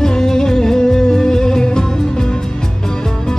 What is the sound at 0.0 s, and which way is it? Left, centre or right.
Music, centre.